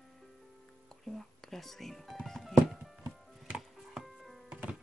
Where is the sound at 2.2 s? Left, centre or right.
Centre.